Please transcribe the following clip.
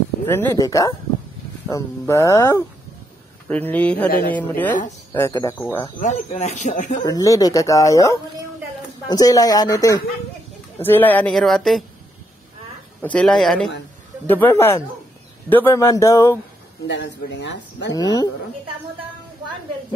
Friendly de ka? Ambaw. Friendly ha din mo di eh. Eh, kadako ah. Balik ko na. Friendly de ka kayo? Unsay ilay ani te? Unsay ilay ani iro ate? Unsay ilay ani? Doberman. Doberman dog. Hindi lang sa boarding house. Balik na. Kita mo tang kuan.